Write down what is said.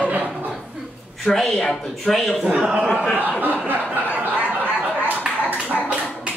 Tray after tray of food.